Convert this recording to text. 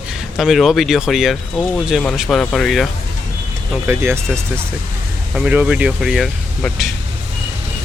তো আমি র ভিডিও করিয়ার, অউ যে মানুষ পারাপার অইরা নৌকা দিয়া আস্তে আস্তে আস্তে, আমি র ভিডিও করিয়ার, বাট।